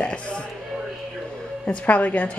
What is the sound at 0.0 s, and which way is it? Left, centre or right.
Music, centre.